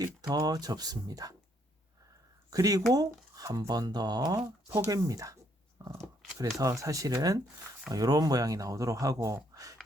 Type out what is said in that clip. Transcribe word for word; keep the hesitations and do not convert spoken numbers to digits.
더 접습니다. 그리고 한 번 더 포개입니다. 어, 그래서 사실은 이런 모양이 나오도록 하고.